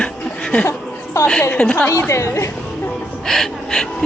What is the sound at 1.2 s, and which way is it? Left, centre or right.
Speech, left.